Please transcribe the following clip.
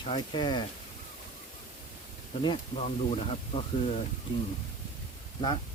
ใช้แค่ ตัวเนี้ยลองดูนะครับ ก็คือกิ่ง ละ